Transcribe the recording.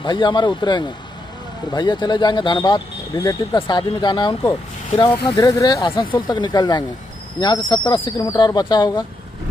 भैया हमारे उतरेंगे, फिर भैया चले जाएंगे धनबाद, रिलेटिव का शादी में जाना है उनको। फिर हम अपना धीरे धीरे आसनसोल तक निकल जाएंगे। यहाँ से 70-80 किलोमीटर और बचा होगा।